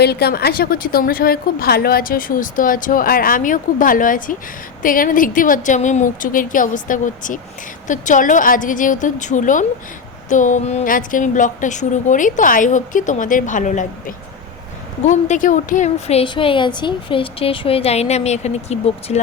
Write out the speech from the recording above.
Welcome. আশা করছি তোমরা সবাই খুব ভালো আছো, সুস্থ আছো, আর আমিও খুব ভালো আছি। তো এখানে দেখতে পাচ্ছ আমি মুখ চুকের কী অবস্থা করছি। তো চলো, আজকে যেহেতু ঝুলন, তো আজকে আমি ব্লগটা শুরু করি। তো I hope কি তোমাদের ভালো লাগবে। ঘুম থেকে উঠে আমি ফ্রেশ হয়ে গেছি, ফ্রেশ ট্রেশ হয়ে যাই না আমি এখানে কি বকছিলাম।